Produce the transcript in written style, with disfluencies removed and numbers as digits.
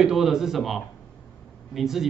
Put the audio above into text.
多的是什么？你自己。